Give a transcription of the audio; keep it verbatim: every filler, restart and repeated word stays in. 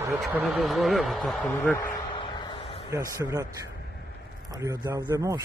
Dečko ne dozvoljava, tako mi rekli. Ja se vratio. Ali odavde može.